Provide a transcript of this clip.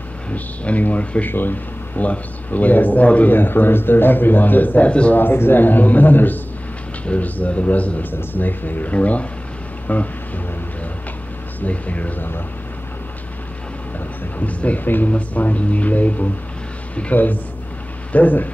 Has anyone officially left the label Yes, other than Corinne? Everyone except At this for us now. exact moment, there's the Residents and Snakefinger. Really? Huh. And Snakefinger is on the. I don't think And Snakefinger must find a new label because there's